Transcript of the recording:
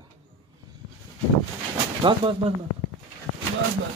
बस बस बस बस बस बस।